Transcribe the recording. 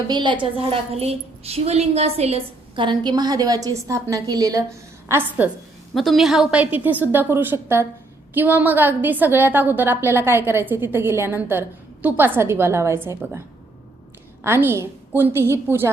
बेलाच्या झाडाखाली शिवलिंग असेलच, कारण की महादेवाची स्थापना केलेलं असतंच. मग तुम्ही हा उपाय तिथे सुद्धा करू शकतात. किंवा मग अगदी सगळ्यात अगोदर आपल्याला काय करायचं, तिथं गेल्यानंतर तुपाचा दिवा लावायचा आहे बघा. आणि कोणतीही पूजा.